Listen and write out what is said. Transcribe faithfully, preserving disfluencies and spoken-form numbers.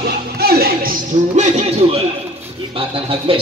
Alex, twenty-two. Batang Hagmes.